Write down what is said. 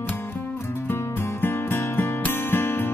(no speech)